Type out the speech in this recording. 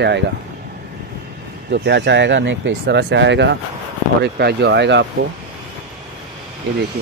आएगा, जो पैच आएगा नेक पे इस तरह से आएगा। और एक पैच जो आएगा आपको, ये देखिए।